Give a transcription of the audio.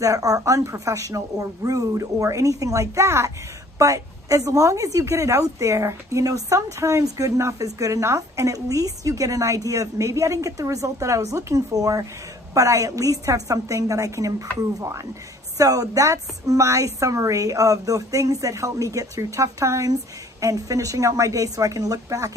That are unprofessional or rude or anything like that. But as long as you get it out there, sometimes good enough is good enough. And at least you get an idea of maybe I didn't get the result that I was looking for, but I at least have something that I can improve on. So that's my summary of the things that help me get through tough times and finishing out my day so I can look back.